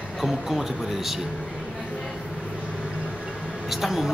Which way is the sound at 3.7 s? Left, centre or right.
Centre.